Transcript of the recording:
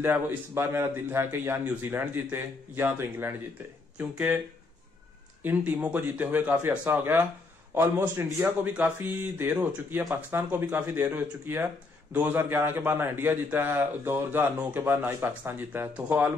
है वो इस बार मेरा दिल है कि या न्यूजीलैंड जीते या तो इंग्लैंड जीते, क्योंकि इन टीमों को जीते हुए काफी अरसा हो गया। ऑलमोस्ट इंडिया को भी काफी देर हो चुकी है, पाकिस्तान को भी काफी देर हो चुकी है। 2011 के बाद ना इंडिया जीता है, 2009 के बाद ना ही पाकिस्तान जीता है। तो।